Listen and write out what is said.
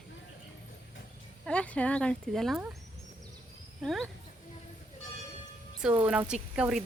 ಅಲ್ಲ, ಚೆನ್ನಾಗಿ ಕಾಣಿಸ್ತಿದೆಯಲ್ಲ? ಸೊ ನಾವು ಚಿಕ್ಕವರಿದ್ದ.